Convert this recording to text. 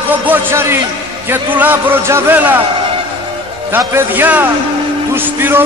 Μπότσαρη και του Λάμπρο Τζαβέλα, τα παιδιά του Σπυρο.